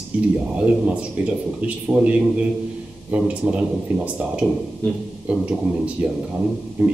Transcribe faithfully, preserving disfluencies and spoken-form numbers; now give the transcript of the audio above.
Ideal, wenn man es später vor Gericht vorlegen will, ähm, dass man dann irgendwie noch das Datum Mhm. ähm, dokumentieren kann. Im